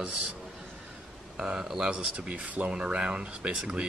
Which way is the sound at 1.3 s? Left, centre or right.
Centre.